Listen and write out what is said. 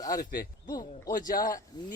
Arif Bey, bu ocağı.